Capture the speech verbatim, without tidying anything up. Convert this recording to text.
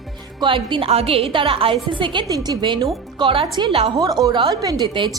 কয়েকদিন আগেই তারা আইসিসিকে তিনটি ভেন্যু করাচি, লাহোর ও রাওয়ালপিন্ডিতে।